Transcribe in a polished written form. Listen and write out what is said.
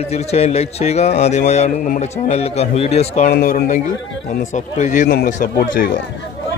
തീർച്ചയായും ലൈക്ക് ചെയ്യുക. ആദ്യമായാണ് നമ്മുടെ ചാനലിൽ വീഡിയോസ് കാണുന്നവരുണ്ടെങ്കിൽ ഒന്ന് സബ്സ്ക്രൈബ് ചെയ്ത് നമ്മളെ സപ്പോർട്ട് ചെയ്യുക.